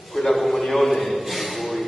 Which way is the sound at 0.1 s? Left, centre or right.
Centre.